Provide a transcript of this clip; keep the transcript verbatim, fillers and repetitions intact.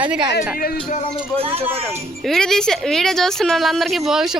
అది కాదు, వీడియో తీసే వీడియో చూస్తున్న వాళ్ళందరికీ భోగి.